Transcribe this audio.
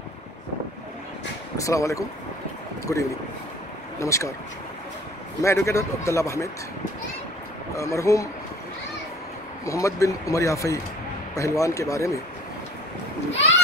अस्सलाम वालेकुम, good evening, नमस्कार। मैं एडवोकेट अब्दुल्ला अहमद, मरहूम मोहम्मद बिन उमर याफ़ई पहलवान के बारे में।